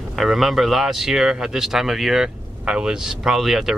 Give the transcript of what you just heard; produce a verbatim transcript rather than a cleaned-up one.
I remember last year at this time of year, I was probably at the